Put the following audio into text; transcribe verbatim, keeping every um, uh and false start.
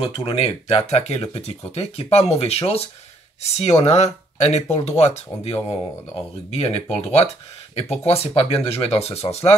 Toulonnais d'attaquer le petit côté, qui n'est pas une mauvaise chose si on a une épaule droite. On dit en, en rugby, une épaule droite. Et pourquoi c'est pas bien de jouer dans ce sens-là?